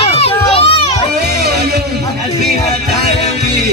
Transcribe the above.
At pinatayang.